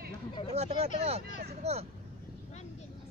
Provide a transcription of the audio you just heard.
Tengah, tengah, tengah. Kasih tengah.